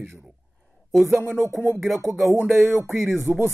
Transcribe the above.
Ijuru, uzanywe no kumubwira ko gahunda ye yo kwiriza ubusa.